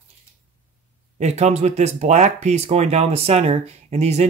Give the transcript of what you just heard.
It comes with this black piece going down the center and these